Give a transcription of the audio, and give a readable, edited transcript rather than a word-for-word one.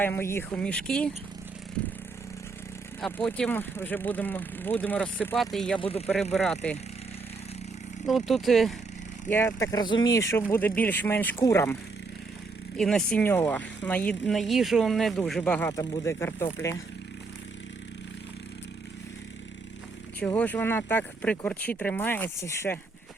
Їх у мішки, а потім вже будемо розсипати, і я буду перебирати. Ну, тут, я так розумію, що буде більш-менш курам і насінньова. На їжу не дуже багато буде картоплі. Чого ж вона так при корчі тримається ще?